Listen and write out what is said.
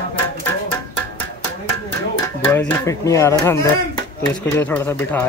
Boys ये fit नहीं आ रहा था अंदर, तो इसको जो है थोड़ा सा बिठा।